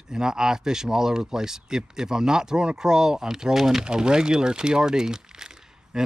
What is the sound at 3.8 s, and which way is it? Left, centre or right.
Speech, centre.